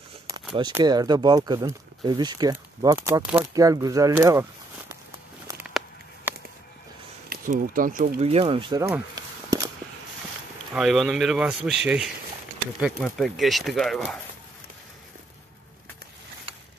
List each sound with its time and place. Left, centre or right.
0.6 s speech: centre
5.5 s a sound: centre
7.2 s speech: right; by 9.7 s centre
10.7 s speech: centre